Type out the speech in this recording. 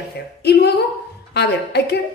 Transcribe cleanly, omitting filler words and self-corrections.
Hacer. Y luego, a ver, hay que